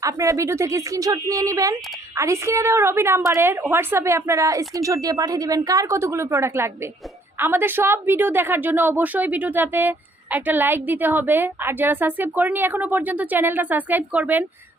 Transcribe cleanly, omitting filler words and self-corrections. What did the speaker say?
আপনারা ভিডিও থেকে স্ক্রিনশট নিয়ে নেবেন, আর স্ক্রিনে দেওয়া রবি নাম্বারের হোয়াটসঅ্যাপে আপনারা স্ক্রিনশট দিয়ে পাঠিয়ে দিবেন কার কতগুলো প্রোডাক্ট লাগবে। আমাদের সব ভিডিও দেখার জন্য অবশ্যই ভিডিওটাতে একটা লাইক দিতে হবে, আর যারা সাবস্ক্রাইব করেনি এখনও পর্যন্ত চ্যানেলটা সাবস্ক্রাইব করবেন।